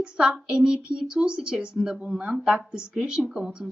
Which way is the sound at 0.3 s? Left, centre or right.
Centre.